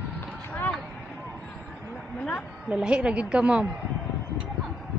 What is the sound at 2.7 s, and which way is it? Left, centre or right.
Speech, centre.